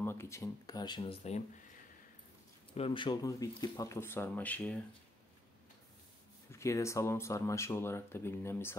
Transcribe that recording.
İçin karşınızdayım. Görmüş olduğunuz bitki patos sarmaşığı. Türkiye'de salon sarmaşığı olarak da bilinen bir